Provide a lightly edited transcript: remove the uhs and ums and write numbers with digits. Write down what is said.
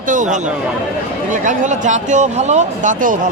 দাঁতেও ভালো। এগুলো গাভী হলো জাতেও ভালো, দাঁতেও ভালো।